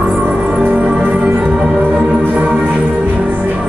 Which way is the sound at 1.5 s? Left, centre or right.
Right.